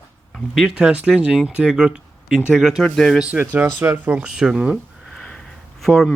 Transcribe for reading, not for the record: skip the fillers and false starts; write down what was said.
Bir tersleyince integratör devresi ve transfer fonksiyonunun formülü.